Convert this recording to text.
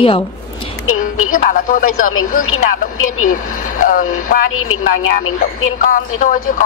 Hiểu. Mình nghĩ bảo là thôi bây giờ mình cứ khi nào động viên thì qua đi, mình vào nhà mình động viên con thế thôi chứ.